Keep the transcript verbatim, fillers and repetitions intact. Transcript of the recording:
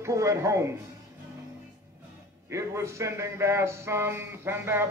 Poor at home. It was sending their sons and their